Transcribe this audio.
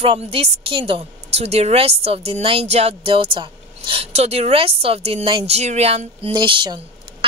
From this kingdom to the rest of the Niger Delta, to the rest of the Nigerian nation.